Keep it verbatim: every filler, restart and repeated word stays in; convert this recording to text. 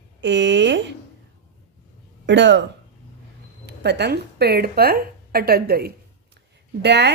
ए ड़, पतंग पेड़ पर अटक गई। डैश।